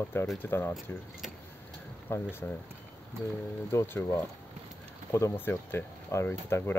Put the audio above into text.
って歩いてたなっていう感じでしたね。で、道中は子供背負って歩いてたぐらい。